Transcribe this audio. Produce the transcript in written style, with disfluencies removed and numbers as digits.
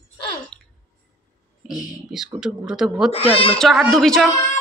এই বিস্কুটের গুঁড়োতে ভর্তি হাতগুলো। চ হাত ধুবি চ।